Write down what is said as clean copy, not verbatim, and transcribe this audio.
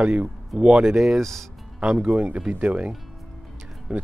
Tell you what it is I'm going to be doing. I'm going to